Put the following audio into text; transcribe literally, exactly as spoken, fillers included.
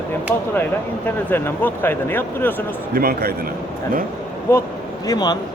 Faturayla internet üzerinden bot kaydını yaptırıyorsunuz. Liman kaydını. Yani bot, liman,